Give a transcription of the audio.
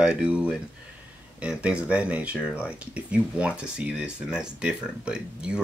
I do and things of that nature. Like, if you want to see this, then that's different. But you